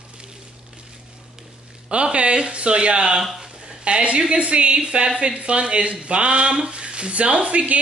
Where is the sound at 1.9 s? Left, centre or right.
Right.